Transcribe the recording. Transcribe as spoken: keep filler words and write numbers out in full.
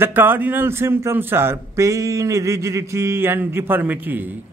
The cardinal symptoms are pain, rigidity and deformity.